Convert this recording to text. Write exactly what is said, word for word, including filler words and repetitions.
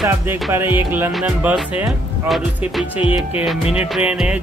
आप देख पा रहे हैं एक लंदन बस है और उसके पीछे एक मिनी ट्रेन है।